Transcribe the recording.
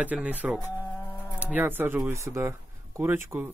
Срок. Я отсаживаю сюда курочку.